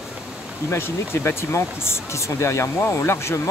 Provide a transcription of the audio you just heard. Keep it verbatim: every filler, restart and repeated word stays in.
Imaginez que les bâtiments qui sont derrière moi ont largement